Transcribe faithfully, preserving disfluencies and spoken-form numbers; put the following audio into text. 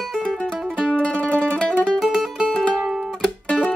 (no speech)